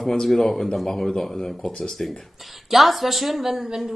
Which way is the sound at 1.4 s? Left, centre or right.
Left.